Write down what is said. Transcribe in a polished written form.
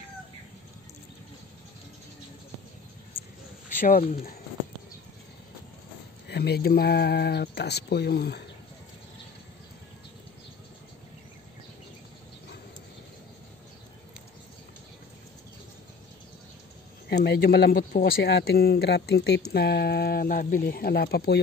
Sean. Medyo mataas po yung medyo malambot po kasi ating grafting tape na nabili. Ala pa po.